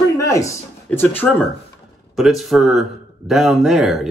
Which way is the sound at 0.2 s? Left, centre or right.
Centre.